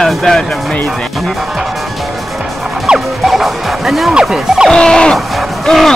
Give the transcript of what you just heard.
That was amazing. Analysis.